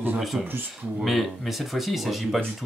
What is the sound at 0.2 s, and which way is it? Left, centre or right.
Speech, centre.